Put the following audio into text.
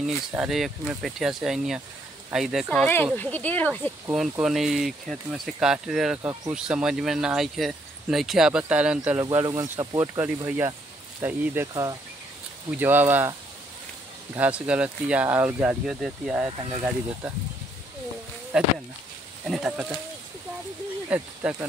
1:30 में पेठिया से आइनी। आई देखो 1:30 बजे। कौन कौन ई खेत में से काट रहे रखा, कुछ समझ में ना आई के नइखे आवत तारन। त रउआ लोगन सपोर्ट करी भैया। त ई देखा पूजवा बा घास गलतिया और गाड़ियों देती आया तंगा गाड़ी देता। अच्छा ना एने ताकत ए तक।